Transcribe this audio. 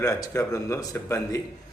అర్చక బృందం, సిబ్బంది.